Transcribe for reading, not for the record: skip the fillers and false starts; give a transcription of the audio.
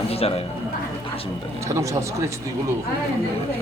만지잖아요. 다십니다. 자동차 스크래치도 이걸로.